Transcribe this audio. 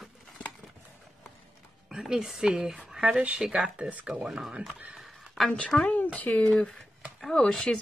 Let me see. How does she got this going on? I'm trying to... Oh, she's